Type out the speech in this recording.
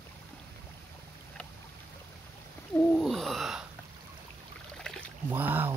Wow.